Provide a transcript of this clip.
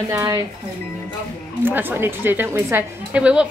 No. That's what we need to do, don't we? So anyway, what